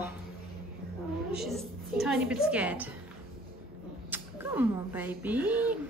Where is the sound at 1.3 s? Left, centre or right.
Centre.